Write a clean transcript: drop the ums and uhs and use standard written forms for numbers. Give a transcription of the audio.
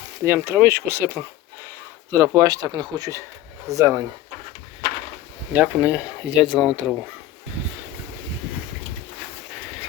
Даємо травичку, сипемо. Зараз побачите, як вони хочуть зелень. Як вони їдять зелену траву.